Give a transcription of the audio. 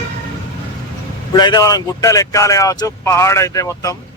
ఇప్పుడైతే మనం గుట్టలు ఎక్కాలి కావచ్చు, పహాడ్ అయితే మొత్తం.